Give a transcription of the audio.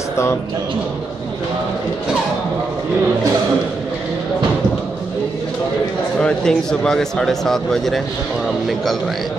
I think सुबह के 7:30 बज रहे हैं और हम निकल रहे हैं।